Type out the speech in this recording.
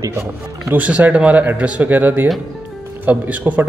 का हो। दूसरी साइड हमारा एड्रेस वगैरह दिया। अब इसको फटाफट।